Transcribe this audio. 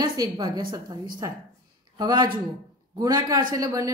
1/27 થાય. હવે આ જુઓ, ગુણાકાર છે એટલે બંને.